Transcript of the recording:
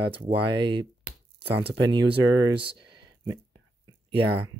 That's why fountain pen users, yeah.